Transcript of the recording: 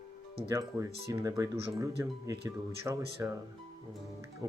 Дякую всім небайдужим людям, які долучалися.